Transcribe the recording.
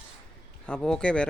അപ്പോൾ ഓക്കെ, വേറെ.